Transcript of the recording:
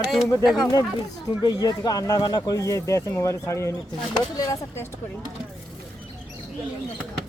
তুমি দেখবি না, তুমি ইয়ে থেকে আন্না বান্না করে ইয়ে দেশে মোবাইলে ছাড়িয়ে এনে। তেঁতুলের আচার টেস্ট করি।